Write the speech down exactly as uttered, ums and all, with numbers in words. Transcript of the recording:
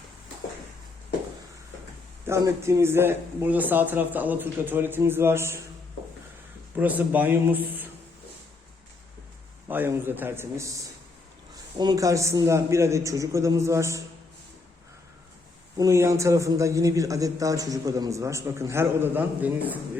Devam ettiğimizde burada sağ tarafta alaturka tuvaletimiz var. Burası banyomuz. Banyomuz da tertemiz. Onun karşısında bir adet çocuk odamız var. Bunun yan tarafında yine bir adet daha çocuk odamız var. Bakın, her odadan deniz.